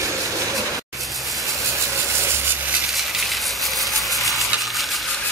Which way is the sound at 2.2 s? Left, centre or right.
Right.